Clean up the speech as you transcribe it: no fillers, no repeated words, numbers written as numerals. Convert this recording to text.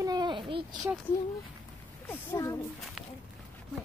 Gonna be checking some.